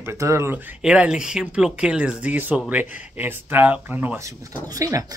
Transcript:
Entonces, era el ejemplo que les di sobre esta renovación, esta cocina.